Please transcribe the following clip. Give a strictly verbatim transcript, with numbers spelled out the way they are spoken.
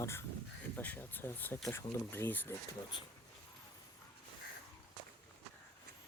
আর এই পাশে আছে হচ্ছে একটা সুন্দর ব্রিজ দেখতে পাচ্ছি।